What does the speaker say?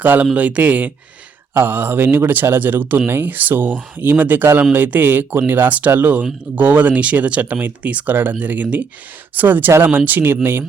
కాలంలో అయితే అవన్నీ కూడా చాలా జరుగుతున్నాయి. సో ఈ మధ్య కాలంలో అయితే కొన్ని రాష్ట్రాల్లో గోవధ నిషేధ చట్టం అయితే తీసుకురావడం జరిగింది. సో అది చాలా మంచి నిర్ణయం.